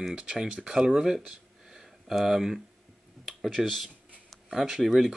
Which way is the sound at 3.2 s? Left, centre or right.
Centre.